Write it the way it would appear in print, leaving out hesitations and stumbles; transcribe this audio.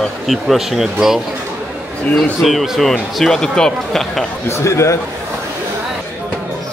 Keep crushing it, bro. See you soon. See you soon. See you at the top. You see that?